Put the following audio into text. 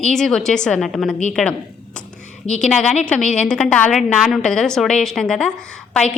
ఈజీగా వచ్చేస్తుంది అన్నట్టు మనకు గీకడం. గీకినా కానీ ఇట్లా మీ, ఎందుకంటే ఆల్రెడీ నాని ఉంటుంది కదా, సోడా వేసినాం కదా, పైకి.